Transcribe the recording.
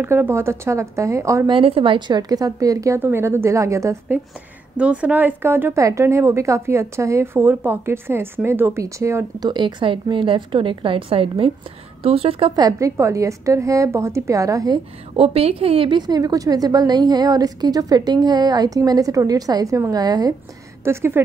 Colour बहुत अच्छा लगता है और मैंने इसे वाइट शर्ट के साथ पेयर किया तो मेरा तो दिल आ गया था इस पर। दूसरा इसका जो पैटर्न है वो भी काफ़ी अच्छा है। 4 पॉकेट्स हैं इसमें, 2 पीछे और 2 एक साइड में लेफ़्ट और एक राइट साइड में। दूसरा इसका फैब्रिक पॉलिएस्टर है, बहुत ही प्यारा है, ओपेक है ये भी, इसमें भी कुछ विजिबल नहीं है। और इसकी जो फिटिंग है, I think मैंने इसे 28 साइज़ में मंगाया है, तो इसकी।